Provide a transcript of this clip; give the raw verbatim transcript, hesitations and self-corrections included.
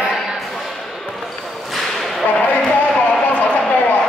喂，可以多個幫手執波啊！